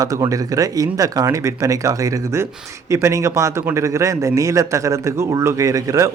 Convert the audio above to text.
பார்த்து கொண்டிருக்கிற இந்த காணி விற்பனைக்காக இருக்குது. இப்போ நீங்கள் பார்த்து கொண்டிருக்கிற இந்த நீல தகரத்துக்கு உள்ளுக்க இருக்கிற